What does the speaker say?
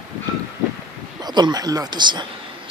بعض المحلات.